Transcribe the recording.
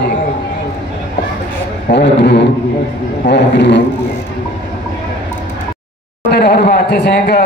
Waheguru Waheguru. Harbans Singh.